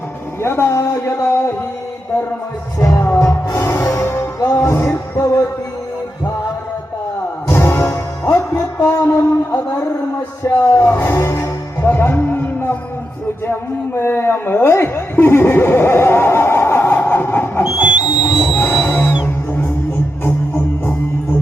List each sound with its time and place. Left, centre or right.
0.4 s speech: left
2.7 s music: left
3.2 s music: left
7.4 s music: left
9.5 s a sound: left
10.4 s speech: left
10.8 s music: left
13.5 s a man's voice: left
17.6 s whistle: centre
18.6 s music: centre